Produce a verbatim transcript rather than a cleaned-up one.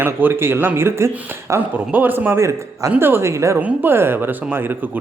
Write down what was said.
கோரிக்கை எல்லாம் இருக்குது. ரொம்ப வருஷமாகவே இருக்குது. அந்த வகையில் ரொம்ப வருஷமாக இருக்கக்கூடிய.